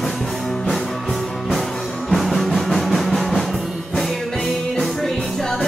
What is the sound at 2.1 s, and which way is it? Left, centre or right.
Music, centre.